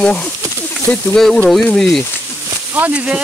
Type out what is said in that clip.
Hei tunge u ro mi. Ani ve.